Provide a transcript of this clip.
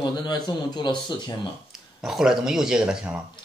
我在那边总共住了4天嘛。那后来怎么又借给他钱了？